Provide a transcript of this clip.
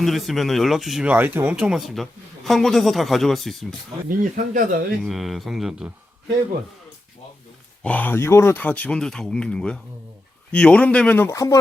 들 있으면 연락 주시면 아이템 엄청 많습니다. 한 곳에서 다 가져갈 수 있습니다. 미니 상자들. 네, 상자들. 테이블. 와, 이거를 다 직원들이 다 옮기는 거야? 이 여름 되면은 한 번.